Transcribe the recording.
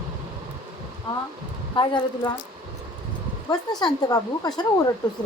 हा, काय झालं तुला? बस ना शांत बाबू, कशाला ओरडतोस रे?